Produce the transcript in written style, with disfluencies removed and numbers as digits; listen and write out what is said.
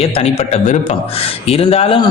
தனிப்பட்ட விருப்பம். இருந்தாலும்